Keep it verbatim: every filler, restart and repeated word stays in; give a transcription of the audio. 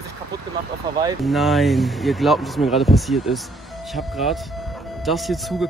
Sich kaputt gemacht auf Hawaii. Nein, ihr glaubt nicht, was mir gerade passiert ist. Ich habe gerade das hier zuge...